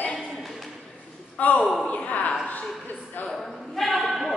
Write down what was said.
Oh, yeah, she, cause, oh.